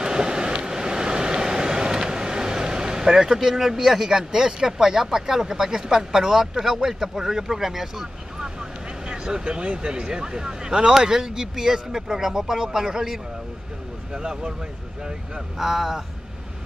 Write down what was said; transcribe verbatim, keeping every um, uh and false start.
Pero esto tiene unas vías gigantescas para allá, para acá. Lo que pasa es que para, para no dar toda esa vuelta, por eso yo programé así. No, usted es muy inteligente. No, no, es el G P S que me programó para no, para no salir. Para buscar, buscar la forma de ensuciar el carro. Ah.